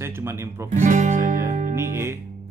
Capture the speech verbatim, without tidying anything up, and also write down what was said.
Saya cuma improvisasi saja. Ini E.